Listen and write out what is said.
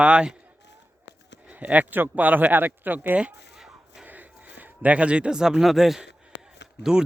প্রায় এক চক পার হয়ে আরেক চকে দেখা যাইতেছে আপনাদের দূর।